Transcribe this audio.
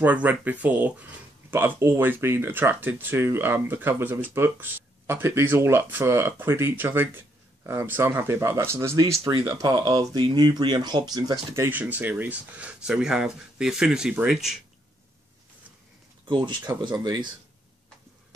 I've read before, but I've always been attracted to the covers of his books. I picked these all up for a quid each, I think. So I'm happy about that. So there's these three that are part of the Newbury and Hobbs Investigation series. So we have the Affinity Bridge. Gorgeous covers on these.